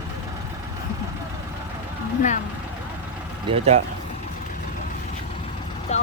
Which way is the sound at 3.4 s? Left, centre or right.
Right.